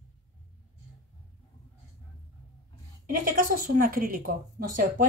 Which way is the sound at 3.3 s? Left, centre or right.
Right.